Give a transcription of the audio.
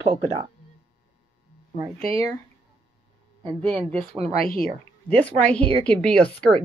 polka dot right there. And then this one right here. This right here can be a skirt.